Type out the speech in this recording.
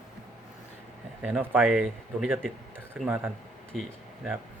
เห็นว่าไฟตรงนี้จะติดขึ้นมาทันทีนะครับ